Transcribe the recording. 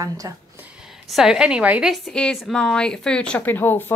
So anyway, this is my food shopping haul for